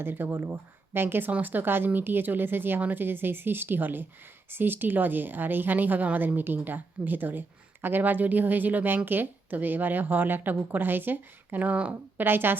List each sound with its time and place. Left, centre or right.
0.0 s a woman's voice: right
12.2 s a woman's voice: right